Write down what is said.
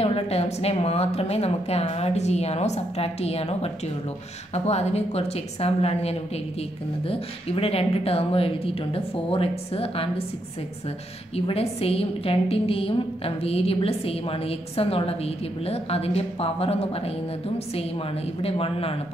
ഉള്ള ടേംസിനെ മാത്രമേ നമുക്ക് ആഡ് ചെയ്യാനോ സബ്ട്രാക്ട് ചെയ്യാനോ പറ്റുകയുള്ളൂ. അപ്പോൾ അതിന് കുറച്ച് എക്സാമ്പിളാണ് ഞാനിവിടെ എഴുതിയേക്കുന്നത്. ഇവിടെ രണ്ട് ടേം എഴുതിയിട്ടുണ്ട്, 4x and 6x. ഇവിടെ സെയിം, രണ്ടിന്റെയും വേരിയബിൾ സെയിം ആണ്. എക്സ് എന്നുള്ള വേരിയബിൾ അതിന്റെ പവർ എന്ന് പറയുന്നതും സെയിം ആണ്. ഇവിടെ 1 ആണ്.